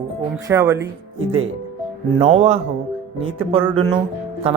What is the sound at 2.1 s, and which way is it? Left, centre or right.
Speech, right.